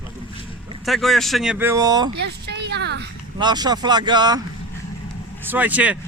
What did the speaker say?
Tego jeszcze nie było. Jeszcze ja. Nasza flaga. Słuchajcie,